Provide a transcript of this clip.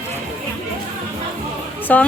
สอง